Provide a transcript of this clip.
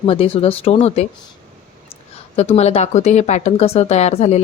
मध्ये सुद्धा स्टोन होते. तर तुम्हाला दाखवते हे पॅटर्न कसं तयार झालेलं.